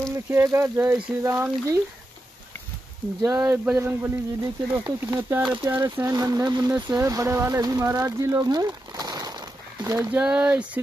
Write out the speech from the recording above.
लिखिएगा जय श्री राम जी, जय बजरंगबली जी। देखिए दोस्तों कितने प्यारे प्यारे से नन्हे मुन्ने से बड़े वाले भी महाराज जी लोग हैं। जय जय श्री।